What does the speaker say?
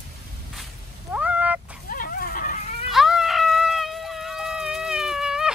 What?